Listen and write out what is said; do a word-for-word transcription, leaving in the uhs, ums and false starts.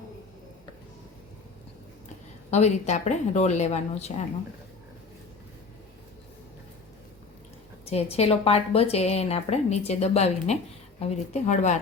આવી રીતે આપણે રોલ લેવાનો છે આનો. જે છેલ્લો પાર્ટ બચે એને આપણે નીચે દબાવીને આવી રીતે હળવા.